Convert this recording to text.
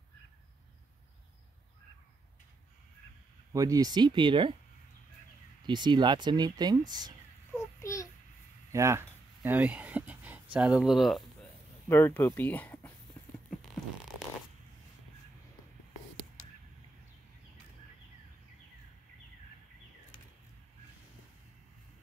What do you see, Peter? Do you see lots of neat things? Poopy. Yeah. Now we saw the little bird poopy.